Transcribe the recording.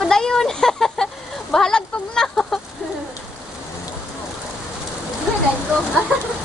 Dayon. Bahalag tugnaw.